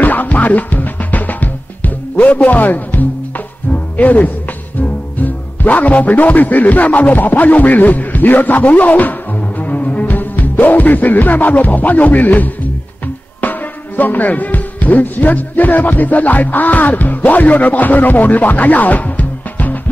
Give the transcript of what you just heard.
Long mad. Road boy. Hear this. Ragamuffin, don't be silly. Remember rub up on your willy. Ears a go round. Don't be silly. Remember rub up on your willy. Something else. Things change, you never see the life hard. Why you never see no money back a yard?